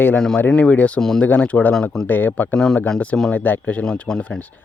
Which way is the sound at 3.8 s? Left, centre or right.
Centre.